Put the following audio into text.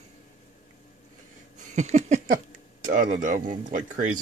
I don't know, I'm like crazy.